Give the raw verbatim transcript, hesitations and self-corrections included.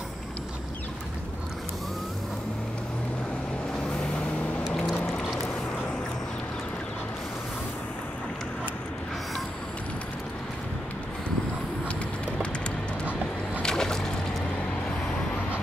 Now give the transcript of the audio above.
(no speech)